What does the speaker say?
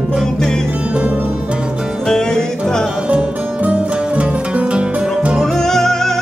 Contigo deitado, procuro.